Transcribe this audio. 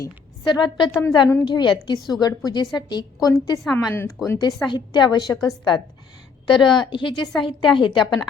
सर्वात प्रथम जाणून घेऊयात की सुगड पूजेसाठी कोणते सामान, कोणते साहित्य आवश्यक असतात. तर हे जे साहित्य आहे ते आपण